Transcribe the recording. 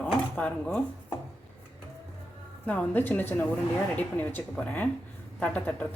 பாருங்கோ, நான் வந்து சின்ன சின்ன உருண்டையாக ரெடி பண்ணி வச்சுக்க போகிறேன். தட்டை தட்டுறதுக்கு.